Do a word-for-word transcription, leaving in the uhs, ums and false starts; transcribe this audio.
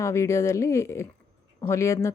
ಆ ವಿಡಿಯೋದಲ್ಲಿ ಹೊಲಿಯೋದನ್ನ.